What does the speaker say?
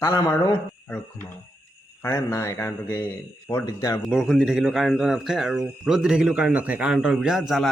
তালা মাৰোঁ আৰু ঘুমাওঁ। কাৰেণ্ট নাই, কাৰেণ্টটো গেল, বৰ দিগদাৰ। বৰষুণ দি থাকিলেও কাৰেণ্টটো নাথাকে আৰু ৰ'দ দি থাকিলেও কাৰেণ্ট নাথাকে। কাৰেণ্টৰ বিৰাট জ্বালা।